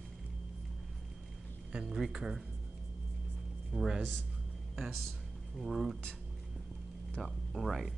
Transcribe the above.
And recur res s root dot right.